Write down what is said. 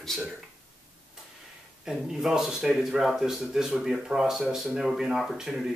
Considered. And you've also stated throughout this that this would be a process and there would be an opportunity.